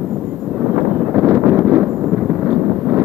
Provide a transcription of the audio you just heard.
(no speech)